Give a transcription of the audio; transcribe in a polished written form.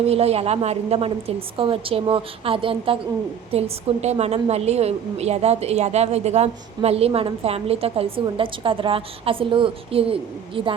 ఎలా మారిందో మనం తెలుసుకోవచ్చేమో. అదంతా తెలుసుకుంటే మనం మళ్ళీ యథావిధిగా మళ్ళీ మనం ఫ్యామిలీతో కలిసి ఉండొచ్చు కదరా. అసలు ఇది.